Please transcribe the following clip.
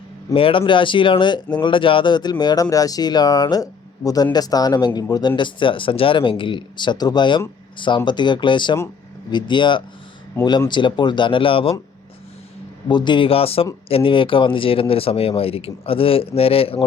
മേടം രാശിയിലാണ്, നിങ്ങളുടെ ജാതകത്തിൽ മേടം രാശിയിലാണ് ബുധന്റെ സ്ഥാനമെങ്കിൽ, ബുധന്റെ സഞ്ചാരമെങ്കിൽ ശത്രുഭയം, സാമ്പത്തിക ക്ലേശം, വിദ്യ മൂലം ചിലപ്പോൾ ധനലാഭം, ബുദ്ധിവികാസം എന്നിവയൊക്കെ വന്നു ചേരുന്നൊരു സമയമായിരിക്കും. അത് നേരെ അങ്ങോട്ട്.